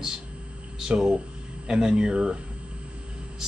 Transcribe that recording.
So, and then your